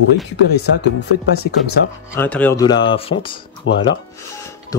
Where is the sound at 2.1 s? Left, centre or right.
Centre.